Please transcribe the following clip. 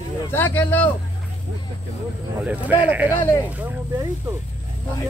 ¡Sáquenlo! No le pegale.